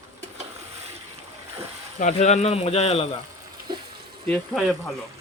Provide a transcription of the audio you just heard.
কাঠের রান্নার মজাই আলাদা, টেস্ট হয় ভালো।